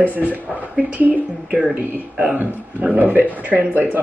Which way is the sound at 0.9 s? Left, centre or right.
Right.